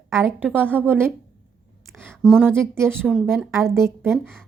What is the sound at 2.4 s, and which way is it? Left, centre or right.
Speech, right.